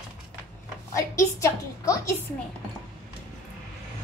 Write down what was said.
और इस चॉकलेट को इसमें।